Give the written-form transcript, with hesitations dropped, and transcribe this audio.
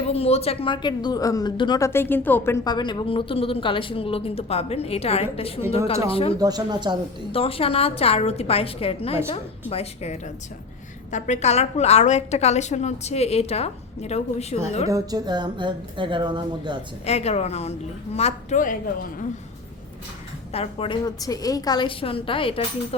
এবং মৌচাক মার্কেট দুটোটাতেই কিন্তু ওপেন পাবেন এবং নতুন নতুন কালেকশনগুলো কিন্তু পাবেন। এটা আরেকটা সুন্দর কালেকশন। 10 আনা 4 রতি। 10 আনা 4 রতি, 22 ক্যারেট না এটা? 22 ক্যারেট, আচ্ছা। তারপরে কালারফুল আরও একটা কালেকশন হচ্ছে এটা, এটাও খুবই সুন্দর। এটা হচ্ছে 11 আনার মধ্যে আছে। 11 আনা অনলি, মাত্র 11 আনা। তারপরে হচ্ছে এই কালেকশনটা, এটা কিন্তু।